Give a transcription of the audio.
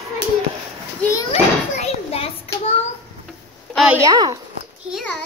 Do you like playing basketball? Yeah. He does.